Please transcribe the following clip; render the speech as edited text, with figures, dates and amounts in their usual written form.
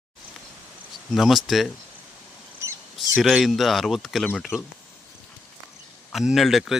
ನಮಸ್ತೆ. ಸಿರಾಯಿಂದ 60 ಕಿಲೋಮೀಟ್ರು, 12 ಎಕರೆ.